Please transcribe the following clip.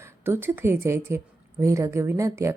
તુચ્છ થઈ જાય છે. વૈરાગ્ય વિના ત્યાગ.